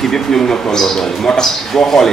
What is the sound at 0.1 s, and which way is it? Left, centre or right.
A man's voice, centre.